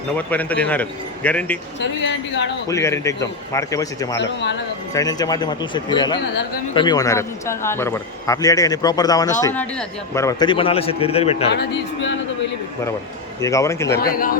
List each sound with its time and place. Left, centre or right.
0.2 s a man's voice: centre
1.8 s speech: left
2.6 s a man's voice: centre
4.2 s speech: left
4.9 s a man's voice: centre
11.4 s speech: left
13.4 s a man's voice: centre
14.0 s speech: left